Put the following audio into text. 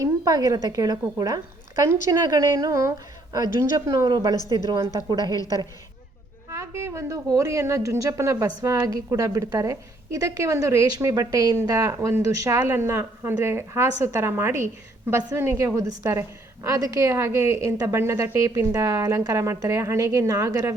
ಇಂಪಾಗಿರುತ್ತೆ ಕೇಳೋಕ್ಕೂ ಕೂಡ. ಕಂಚಿನ ಗಣೆನೂ ಜುಂಜಪ್ಪನವರು ಬಳಸ್ತಿದ್ರು ಅಂತ ಕೂಡ ಹೇಳ್ತಾರೆ. ಹಾಗೆ ಒಂದು ಹೋರಿಯನ್ನು ಜುಂಜಪ್ಪನ ಬಸವ ಆಗಿ ಕೂಡ ಬಿಡ್ತಾರೆ. ಇದಕ್ಕೆ ಒಂದು ರೇಷ್ಮೆ ಬಟ್ಟೆಯಿಂದ ಒಂದು ಶಾಲನ್ನು, ಅಂದರೆ ಹಾಸು ಥರ ಮಾಡಿ ಬಸವನಿಗೆ ಹೊದಿಸ್ತಾರೆ. ಅದಕ್ಕೆ ಹಾಗೆ ಎಂಥ ಬಣ್ಣದ ಟೇಪಿಂದ ಅಲಂಕಾರ ಮಾಡ್ತಾರೆ. ಹಣೆಗೆ ನಾಗರ.